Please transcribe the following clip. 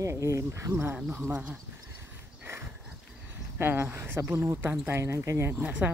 Eh, sabunutan tayo ng kanyang asawa.